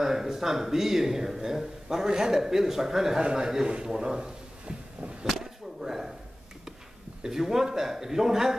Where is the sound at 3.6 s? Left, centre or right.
Centre.